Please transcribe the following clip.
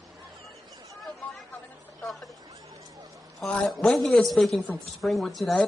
Hi, we're here speaking from Springwood today.